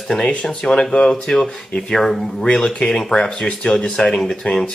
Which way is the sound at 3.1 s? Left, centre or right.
Left.